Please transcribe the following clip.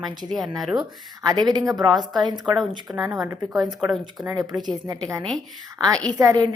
మంచిది అన్నారు. అదేవిధంగా బ్రాస్ కాయిన్స్ కూడా ఉంచుకున్నాను, 1 రూపీ కాయిన్స్ కూడా ఉంచుకున్నాను ఎప్పుడు చేసినట్టుగానే. ఈసారి.